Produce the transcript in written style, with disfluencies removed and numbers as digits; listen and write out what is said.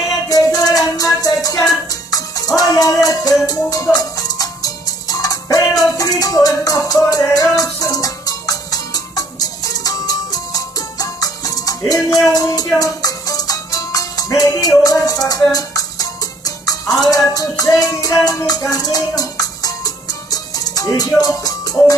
Que yo era el más oye de este mundo, pero Cristo es más poderoso. Y me humilló, me dijo: ven para acá, ahora tú seguirás mi camino. Y yo